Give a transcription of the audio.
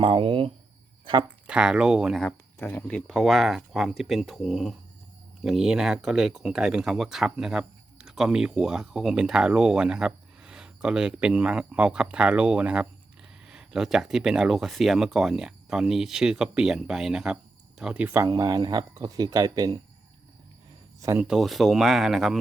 เมาส์ คัพทาโร่นะครับถ้าจำผิดเพราะว่าความที่เป็นถุง อย่างนี้นะฮะก็เลยคงกลายเป็นคำว่า cup นะครับแล้วก็มีหัวเขาคงเป็นทาโร่นะครับ ก็เลยเป็นเมาส์คัพทาโร่นะครับ แล้วจากที่เป็นอะโลคาเซียเมื่อก่อนเนี่ย ตอนนี้ชื่อก็เปลี่ยนไปนะครับ เท่าที่ฟังมานะครับ ก็คือกลายเป็น ซันโตโซมานะครับ